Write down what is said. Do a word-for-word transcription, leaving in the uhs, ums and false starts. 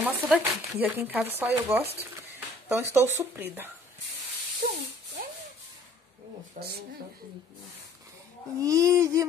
Essa daqui. E aqui em casa só eu gosto. Então estou suprida. Ih,